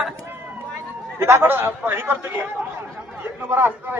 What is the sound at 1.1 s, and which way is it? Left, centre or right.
A man's voice, right.